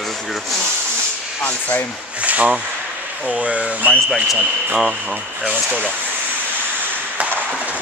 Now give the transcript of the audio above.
Tycker du? Alfheim. Ja. Och Magnus Bengtsson. Ja, ja. Det är de stora.